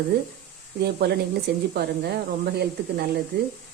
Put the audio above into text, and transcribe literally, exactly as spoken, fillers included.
இதே போல் நீங்களும் செஞ்சு பாருங்கள், ரொம்ப ஹெல்த்துக்கு நல்லது.